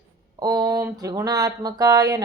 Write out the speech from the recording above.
ॐ त्रिगुणात्मकाय।